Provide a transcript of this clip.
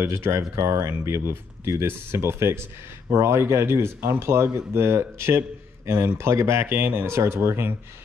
Just drive the car and be able to do this simple fix where all you got to do is unplug the chip and then plug it back in and it starts working.